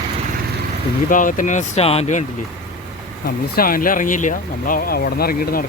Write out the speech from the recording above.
പിന്നെ ഈ ഭാഗത്ത് തന്നെ സ്റ്റാൻഡ് കണ്ടില്ലേ? നമ്മൾ സ്റ്റാൻഡിൽ ഇറങ്ങിയില്ല, നമ്മൾ അവിടെ നിന്ന് ഇറങ്ങിയിട്ട് നടക്കും.